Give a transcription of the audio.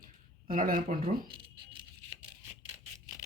அதனால் என்ன பண்ணுறோம்?